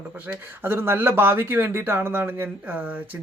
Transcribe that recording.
പക്ഷേ അതൊരു നല്ല ഭാവിക്ക് വേണ്ടിയിട്ടാണെന്നാണ് ഞാൻ.